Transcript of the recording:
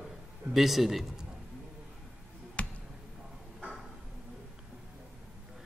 BCD.